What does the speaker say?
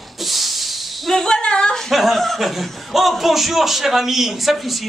Me voilà. Oh, bonjour, cher ami. Sapristi.